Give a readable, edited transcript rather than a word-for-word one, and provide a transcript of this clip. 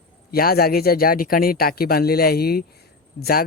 या जागेच्या ज्या ठिकाणी टाकी बांधलेली आहे ही जागा.